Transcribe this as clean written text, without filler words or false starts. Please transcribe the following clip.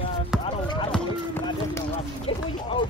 I don't hate you, but I definitely don't rock with you. It's when you old.